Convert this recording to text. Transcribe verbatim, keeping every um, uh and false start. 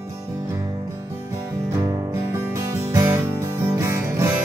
(no speech)